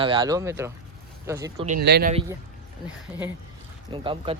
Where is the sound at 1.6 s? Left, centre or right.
Right.